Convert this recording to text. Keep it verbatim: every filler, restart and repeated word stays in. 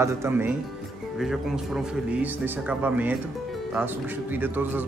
Também, veja como foram felizes nesse acabamento, tá? Substituída todas as